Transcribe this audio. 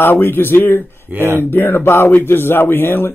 Bye week is here, and during the bye week, this is how we handle it.